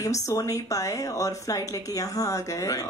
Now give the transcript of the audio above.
हम सो नहीं पाए और फ्लाइट लेके यहाँ आ गए।